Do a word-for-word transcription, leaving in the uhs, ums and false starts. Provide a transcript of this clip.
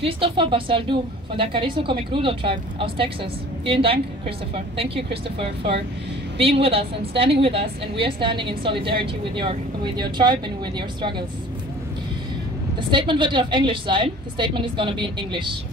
Christopher Basaldu von der Carrizo Comecrudo Tribe aus Texas. Vielen Dank, Christopher. Thank you, Christopher, for being with us and standing with us, and we are standing in solidarity with your, with your tribe and with your struggles. The statement wird auf Englisch sein. The statement is going to be in English.